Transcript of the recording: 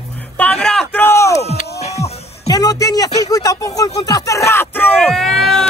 ¡Padrastro! Que no tenías hijo y tampoco encontraste rastro.